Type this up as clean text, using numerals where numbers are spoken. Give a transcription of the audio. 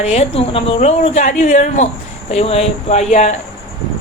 தூங்கும். நம்ம உழவனுக்கு அறிவு எழுமோ. இப்போ இவங்க இப்போ ஐயா.